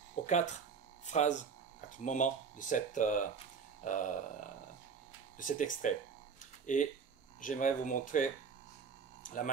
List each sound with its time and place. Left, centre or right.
0.3 s speech: left
5.4 s speech: left
9.2 s a sound: left